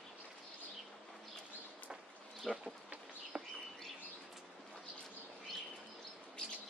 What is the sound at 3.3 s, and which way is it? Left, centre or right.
Bird, right.